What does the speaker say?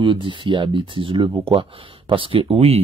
Yo di fi a betiz. Le poukwa? Paske, wi.